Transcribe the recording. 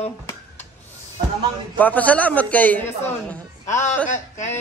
Papasalamat kay Kay.